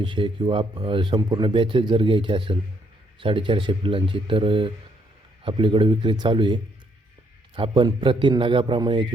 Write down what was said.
200 किंवा संपूर्ण बॅचेस जर घ्यायची असेल 450 पिल्लांची, तर आपल्याकडे विक्री चालू आहे. आपण प्रति नगाप्रमाणे याची.